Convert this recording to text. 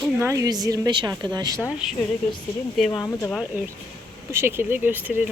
Bunlar 125 arkadaşlar. Şöyle göstereyim. Devamı da var. Bu şekilde gösterelim.